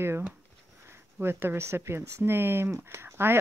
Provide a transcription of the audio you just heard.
With the recipient's name. I